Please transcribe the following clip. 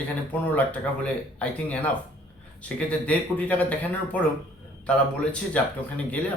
সেখানে 15 লাখ টাকা হলে I think enough. সেক্ষেত্রে 1.5 কোটি টাকা দেখানোর পরেও তারা বলেছে যে আপনি ওখানে গেলে।